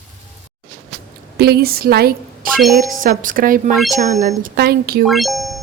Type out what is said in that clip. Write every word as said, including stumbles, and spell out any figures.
Please like, share, subscribe my channel. Thank you.